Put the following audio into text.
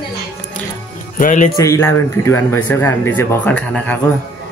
र अहिले चाहिँ 11:51 भइसक्यो, हामीले चाहिँ भर्खर खाना खाएको।